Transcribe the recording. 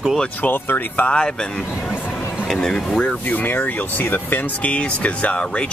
School at 12:35, and in the rear view mirror you'll see the Finskis because Rachel.